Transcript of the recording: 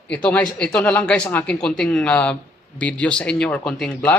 Ito na lang guys ang aking konting video sa inyo or konting vlog.